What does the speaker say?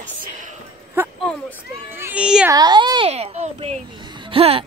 Almost there. Yeah. Oh, baby.